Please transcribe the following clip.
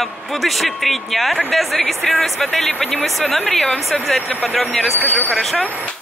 Будущие 3 дня. Когда я зарегистрируюсь в отеле и поднимусь в свой номер, я вам все обязательно подробнее расскажу, хорошо?